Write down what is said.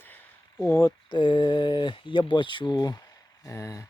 От, я бачу.